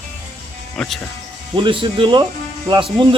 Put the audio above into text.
আচ্ছা। পুলিশই দিল, প্লাস মন্দির।